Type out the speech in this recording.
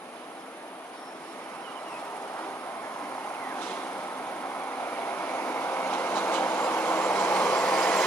(no speech)